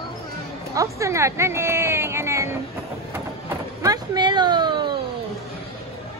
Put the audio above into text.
Oxnard นั่นเอง And then marshmallow.